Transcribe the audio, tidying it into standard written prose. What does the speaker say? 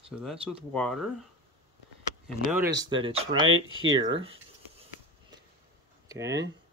So that's with water. And notice that it's right here. Okay.